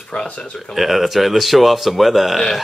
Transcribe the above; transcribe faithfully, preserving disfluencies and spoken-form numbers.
Processor. Come on. Yeah, that's right. Let's show off some weather. Yeah.